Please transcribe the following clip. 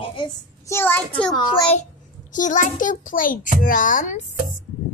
He liked to play drums.